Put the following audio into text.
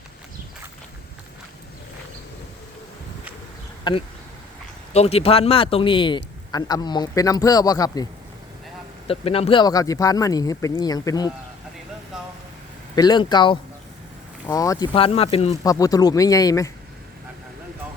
อัน ตรงที่ผ่านมาตรงนี้ อันหมองเป็นอำเภอบ่ครับนี่ เป็นอำเภอบ่ครับที่ผ่านมานี่เป็นอีหยังเป็นหมู่ อันนี้เรื่องเก่า เป็นเรื่องเก่า อ๋อที่ผ่านมาเป็นพระพุทธรูปใหญ่ๆไหม อันเรื่องเก่า